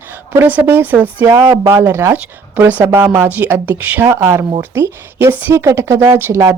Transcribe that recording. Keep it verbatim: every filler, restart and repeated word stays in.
ಪುರಸಭೆ ಸದಸ್ಯ ಬಾಲರಾಜ್, ಪುರಸಭಾ ಮಾಜಿ ಅಧ್ಯಕ್ಷ ಆರ್ ಮೂರ್ತಿ, ಎಸ್ಸಿ ಘಟಕದ ಜಿಲ್ಲಾ.